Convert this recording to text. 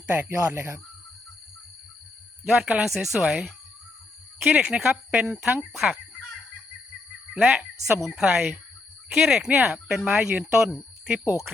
แตกยอดเลยครับ ยอดกำลังสวยๆ ขี้เหล็กนะครับเป็นทั้งผัก และสมุนไพร ขี้เหล็กเนี่ยเป็นไม้ยืนต้นที่ปลูก